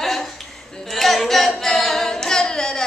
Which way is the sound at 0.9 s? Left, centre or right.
Centre.